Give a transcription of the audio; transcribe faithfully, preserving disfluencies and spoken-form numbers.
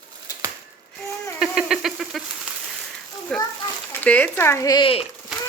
तेच आहे.